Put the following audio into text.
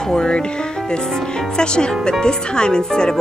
Record this session, but this time instead of